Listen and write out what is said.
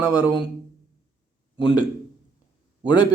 பணவரவும் உண்டு. உழைப்பு.